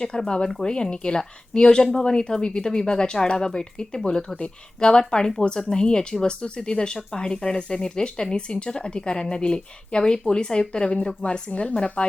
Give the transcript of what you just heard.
चंद्रशेखर बावनकुळे यांनी केला. नियोजन भवन इथं विविध विभागाच्या आढावा बैठकीत ते बोलत होते. गावात पाणी पोहोचत नाही याची वस्तुस्थितीदर्शक पाहणी करण्याचे निर्देश त्यांनी सिंचन अधिकाऱ्यांना दिले. यावेळी पोलीस आयुक्त रवींद्रकुमार सिंगल, मनपा.